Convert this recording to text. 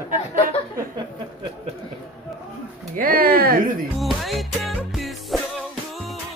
Yes. What do you do to these? Why you gotta be so rude?